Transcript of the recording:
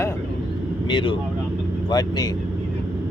మీరు వాటిని.